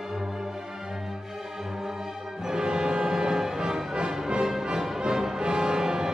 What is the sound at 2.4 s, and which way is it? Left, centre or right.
Music, centre.